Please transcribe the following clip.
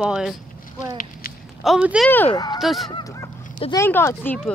Where? Over there. The thing got deeper.